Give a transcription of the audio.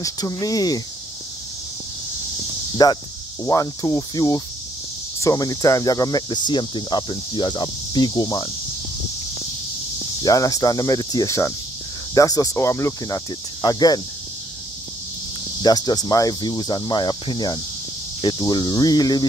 To me, that one, two, few, so many times you're gonna make the same thing happen to you as a big woman. You understand the meditation? That's just how I'm looking at it. Again, that's just my views and my opinion. It will really be